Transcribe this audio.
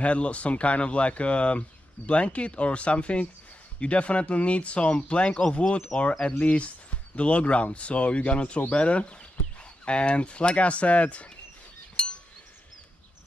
Had some kind of like a blanket or something. You definitely need some plank of wood or at least the log ground, so you're gonna throw better. And like I said,